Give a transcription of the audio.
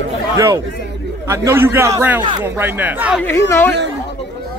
Yo, I know you got rounds for him right now. Oh, yeah, he know it.